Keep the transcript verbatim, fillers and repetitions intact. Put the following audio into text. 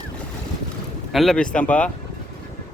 நல்ல பீஸ் தான்ப்பா.